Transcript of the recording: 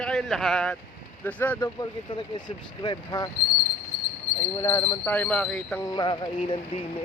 Kayong lahat. Basta don't forget to like and subscribe ha. Ay wala naman tayo makitang makakainan din.